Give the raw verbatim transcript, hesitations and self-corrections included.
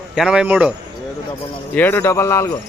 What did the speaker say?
ఎనభై మూడు. ఏడు డబల్ నాలుగు. ఏడు డబల్ నాలుగు.